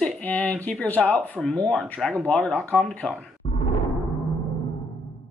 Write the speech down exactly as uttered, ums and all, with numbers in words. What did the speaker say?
And keep yours out for more on dragon blogger dot com to come.